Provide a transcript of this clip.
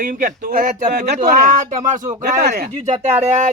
એમ કે તું અરે ચતુર જતો રે. તમારા છોકરાએ જતા રહ્યા. કીધું જતા રહ્યા.